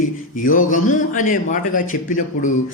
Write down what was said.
యోగము అనే మాటగా చెప్పినప్పుడు.